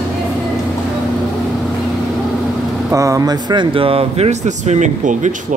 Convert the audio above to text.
My friend, where is the swimming pool? Which floor?